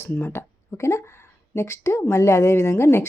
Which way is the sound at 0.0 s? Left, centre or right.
Left.